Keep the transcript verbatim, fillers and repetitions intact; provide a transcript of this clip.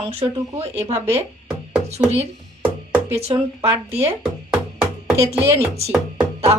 অংশটুকু এভাবে ছুরির পেছন পাট দিয়ে থেতলিয়ে নিচ্ছি।